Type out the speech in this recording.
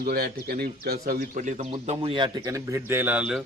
या ठिकाणी वीज पडली तर मुद्दामून या ठिकाणी भेट द्यायला आलं.